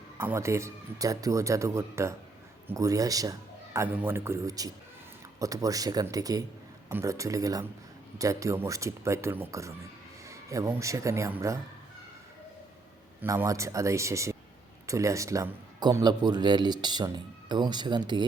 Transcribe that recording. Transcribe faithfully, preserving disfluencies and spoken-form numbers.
আমাদের জাতীয় জাদুঘরটা ঘুরে আসা আমি মনে করি উচিত। অতঃপর সেখান থেকে আমরা চলে গেলাম জাতীয় মসজিদ বাইতুল মোকাররমে এবং সেখানে আমরা নামাজ আদায় শেষে চলে আসলাম কমলাপুর রেল স্টেশনে এবং সেখান থেকে।